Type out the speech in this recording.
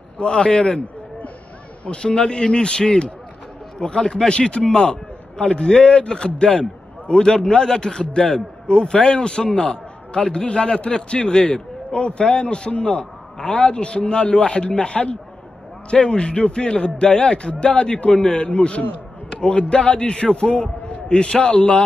وأخيرا وصلنا لإميلشيل، وقال لك ماشي تما، قال لك زيد القدام، ودربنا ذاك القدام. وفين وصلنا؟ قال لك دوز على طريق تنغير. وفين وصلنا؟ عاد وصلنا لواحد المحل تيوجدوا فيه الغدا، ياك غدا غادي يكون الموسم، وغدا غادي نشوفوا ان شاء الله.